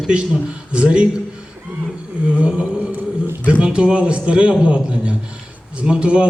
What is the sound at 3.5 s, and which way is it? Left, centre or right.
A man's voice, centre.